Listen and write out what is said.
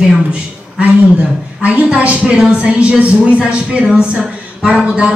Vivemos ainda há esperança em Jesus, há esperança para mudar.